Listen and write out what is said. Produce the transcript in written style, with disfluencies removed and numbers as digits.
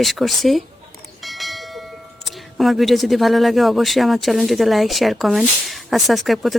শেষ করছি। আমার ভিডিও যদি ভালো লাগে অবশ্যই আমার চ্যানেলটিতে like, share, comment আর সাবস্ক্রাইব করতে।